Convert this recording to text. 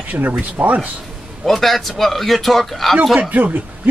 And a response. Well, that's what you're talking. You could do.